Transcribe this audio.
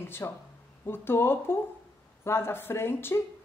Gente, ó, o topo lá da frente.